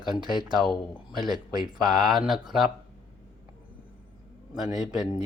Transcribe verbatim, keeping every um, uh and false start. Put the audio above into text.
การใช้เตาแม่เหล็กไฟฟ้านะครับ อันนี้เป็น